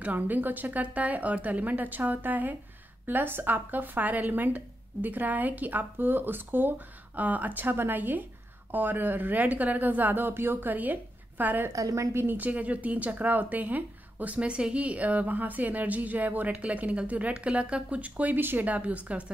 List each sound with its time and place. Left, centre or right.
0.0 s speech: right
11.7 s a woman's voice: right
12.2 s a woman's voice: right